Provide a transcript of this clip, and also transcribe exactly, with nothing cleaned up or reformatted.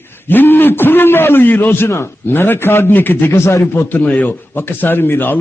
ఎన్ని కుటుంబాలు ఈ రోజున నరకాగ్నికి దిగజారిపోతున్నాయో ఒకసారి మీరు ఆలో-